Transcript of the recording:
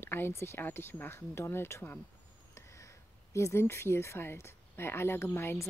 Einzigartig machen. Donald Trump. Wir sind Vielfalt bei aller Gemeinsamkeit.